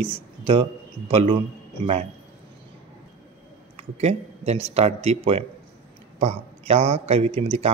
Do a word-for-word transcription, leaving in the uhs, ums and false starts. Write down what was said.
The Balloon Man. Okay, then start the poem. पहा, या कवितेमध्ये काय.